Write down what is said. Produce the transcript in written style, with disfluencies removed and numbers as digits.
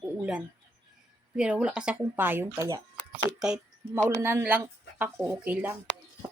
Uulan. Pero wala kasi akong payong kaya kahit maulanan lang ako, okay lang.